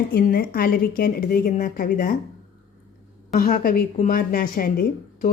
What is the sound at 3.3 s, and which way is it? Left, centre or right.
A woman's voice, left.